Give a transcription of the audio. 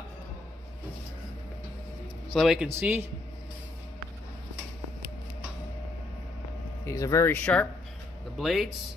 So that way you can see. These are very sharp, the blades.